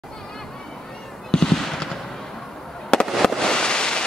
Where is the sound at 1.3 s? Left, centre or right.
Centre.